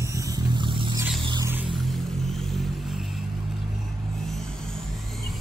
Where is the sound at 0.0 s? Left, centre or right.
Centre.